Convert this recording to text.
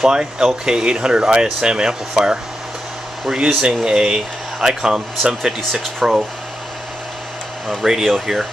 LK800 ISM amplifier. We're using a ICOM 756 Pro radio here.